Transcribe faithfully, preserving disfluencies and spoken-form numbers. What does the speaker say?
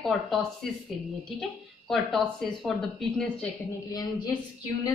Kurtosis के लिए, ठीक है, kurtosis for the peakness check करने के लिए। ये स्क्यूनेस।